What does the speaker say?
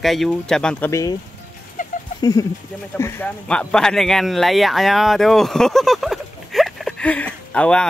Kayu cabang terbih. Mak Pan dengan layaknya tu. Awang.